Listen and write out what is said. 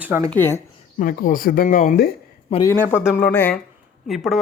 మనకు సిద్ధంగా ఉంది. మరి ఈ నేపథ్యంలోనే ఇప్పటి